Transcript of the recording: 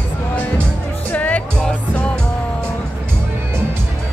Iz moje duše Kosovo.